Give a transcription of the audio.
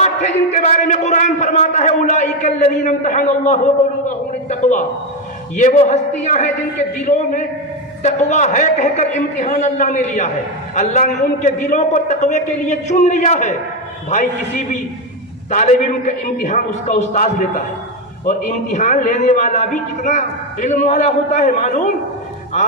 थे जिनके बारे में कुरान फरमाता है उलाइकल्लज़ीना इम्तहनल्लाहु क़ुलूबहुम लित्तक़वा, ये वो हस्तियां हैं जिनके दिलों में तकवा है कहकर इम्तिहान अल्लाह ने लिया है। अल्लाह ने उनके दिलों को तकवे के लिए चुन लिया है। भाई किसी भी तालिब इल्म का इम्तिहान उसका उस्ताद लेता है, और इम्तिहान लेने वाला भी कितना इल्म वाला होता है मालूम।